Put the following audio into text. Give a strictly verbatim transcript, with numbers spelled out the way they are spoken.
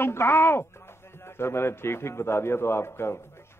तुम कहाँ हो? सर मैंने ठीक ठीक बता दिया तो आपका।